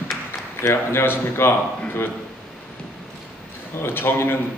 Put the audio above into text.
예, 안녕하십니까. 정의는